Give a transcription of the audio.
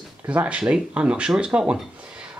Because actually, I'm not sure it's got one.